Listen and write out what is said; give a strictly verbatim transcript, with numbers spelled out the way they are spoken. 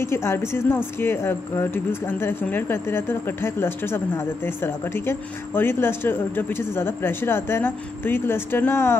कि आरबीसीज ना उसके ट्यूब्यूल्स के अंदर एक्यूमुलेट करते रहते हैं और इकट्ठा एक क्लस्टर सा बना देते हैं इस तरह का, ठीक है। और ये क्लस्टर जब पीछे से ज़्यादा प्रेशर आता है ना तो ये क्लस्टर ना।